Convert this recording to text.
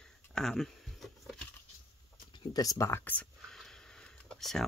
This box. So.